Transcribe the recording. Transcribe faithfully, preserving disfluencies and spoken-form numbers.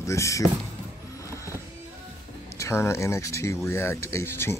This shoe, Turner N X T React H T.